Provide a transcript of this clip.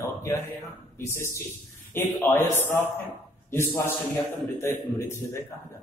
और क्या है यहाँ विशेष चीज, एक ऑयर्स रॉक है जिसको ऑस्ट्रेलिया का मृत हृदय कहा जाता है।